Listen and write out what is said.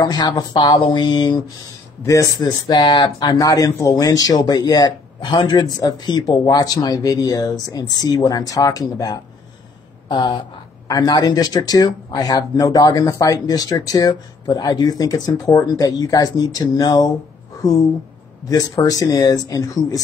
Don't have a following, this, that. I'm not influential, but yet hundreds of people watch my videos and see what I'm talking about. I'm not in District 2. I have no dog in the fight in District 2, but I do think it's important that you guys need to know who this person is and who is